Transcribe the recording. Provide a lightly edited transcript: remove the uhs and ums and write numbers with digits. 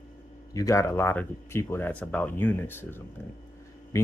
You got a lot of people that's about unicism and being